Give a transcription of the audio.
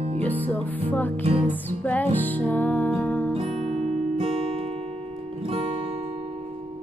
You're so fucking special.